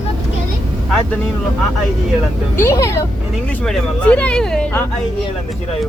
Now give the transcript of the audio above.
ಆಯ್ತು, ನೀನು ಅ ಆ ಇ ಈ ಹೇಳಂತೆ. ನೀ ಹೇಳು. ನೀನು ಇಂಗ್ಲಿಷ್ ಮೀಡಿಯಂ ಅಲ್ಲ. ಚಿರಾಯು ಹೇಳು. ಅ ಆ ಇ ಈ ಹೇಳಂತೆ ಚಿರಾಯು.